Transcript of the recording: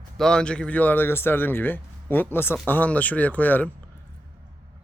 Daha önceki videolarda gösterdiğim gibi. Unutmasam aha da şuraya koyarım.